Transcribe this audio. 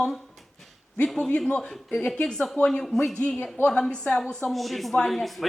Відповідно яких законів ми діє орган місцевого самоврядування.